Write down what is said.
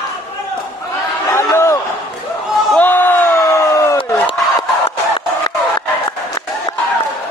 Halo. Woi.